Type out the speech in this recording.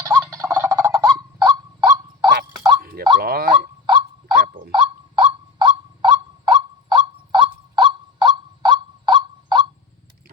ปับเรียบร้อย ครับผม